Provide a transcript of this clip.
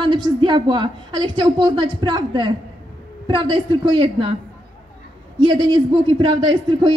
Przez diabła, ale chciał poznać prawdę. Prawda jest tylko jedna. Jeden jest Bóg i prawda jest tylko